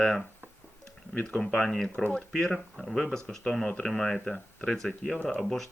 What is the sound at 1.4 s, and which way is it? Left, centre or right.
Speech, centre.